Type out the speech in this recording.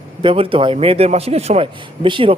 ব্যবহৃত হয়। মেয়েদের মাসিকের সময় বেশি।